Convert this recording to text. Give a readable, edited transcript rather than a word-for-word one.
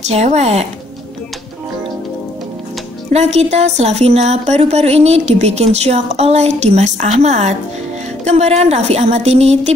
Cewek. Nagita Slavina baru-baru ini dibikin syok oleh Dimas Ahmad. Kembaran Raffi Ahmad ini.